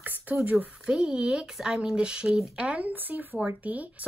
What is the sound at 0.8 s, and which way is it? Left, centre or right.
Speech, centre.